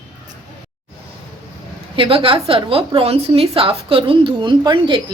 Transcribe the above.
हे बघा, सर्व प्रॉन्स मी साफ करून धुवून पण घेतले.